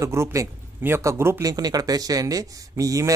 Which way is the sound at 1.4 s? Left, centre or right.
Right.